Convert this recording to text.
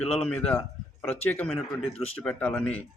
పిల్లల మీద ప్రత్యేకమైనటువంటి దృష్టి పెట్టాలని.